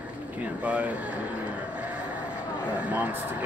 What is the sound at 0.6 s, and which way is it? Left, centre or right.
Speech, centre.